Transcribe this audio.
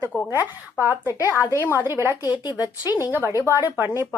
பார்த்துக்கோங்க. பார்த்துட்டு அதே மாதிரி விளக்கு ஏற்றி வச்சு நீங்கள் வழிபாடு பண்ணி.